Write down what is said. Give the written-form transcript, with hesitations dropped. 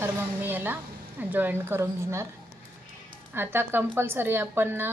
तर मग मी याला जॉईन करून घेणार. आता कंपल्सरी आपण.